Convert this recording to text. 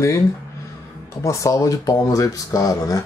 Lane. Então uma salva de palmas aí pros caras, né?